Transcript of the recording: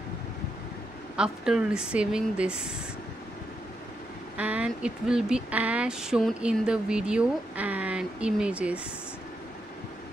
After receiving this, and it will be as shown in the video and images.